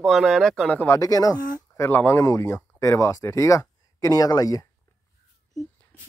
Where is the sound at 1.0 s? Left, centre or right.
Left.